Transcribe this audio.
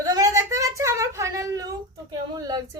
তোমরা দেখতে পাচ্ছ আমার ফাইনাল লুক, তো কেমন লাগছে?